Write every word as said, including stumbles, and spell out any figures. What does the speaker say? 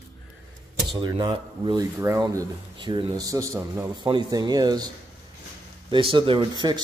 So they're not really grounded here in this system. Now the funny thing is, they said they would fix